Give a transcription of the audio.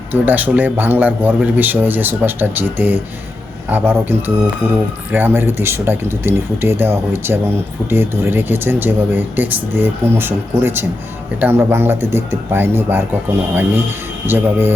তো এটা আসলে বাংলার গর্বের বিষয় যে সুপারস্টার জিতে আবারও কিন্তু পুরো গ্রামের দৃশ্যটা কিন্তু তিনি ফুটিয়ে দেওয়া হয়েছে এবং ফুটিয়ে ধরে রেখেছেন, যেভাবে টেক্সট দিয়ে প্রমোশন করেছেন, এটা আমরা বাংলাতে দেখতে পাইনি বা আর কখনো হয়নি। যেভাবে।